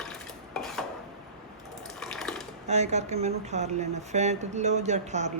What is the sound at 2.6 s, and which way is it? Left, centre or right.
Speech, centre.